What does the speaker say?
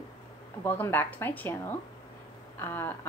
Welcome back to my channel.